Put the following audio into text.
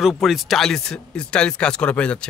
উপর stylish stylish কাজ করা পেয়ে যাচ্ছে।